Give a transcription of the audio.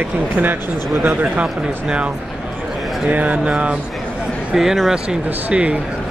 Making connections with other companies now, and be interesting to see.